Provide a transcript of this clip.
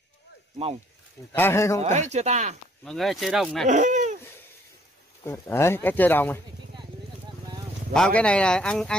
Mong. À, không đấy, chưa ta. Mọi người chơi đồng này. Đấy, cái chơi đồng này. À, cái này là ăn.